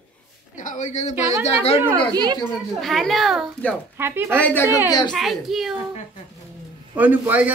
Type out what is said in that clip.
ওইখানে ভালো। যাও। হ্যাপি এই দেখো কি আসছে। Thank you. ওই।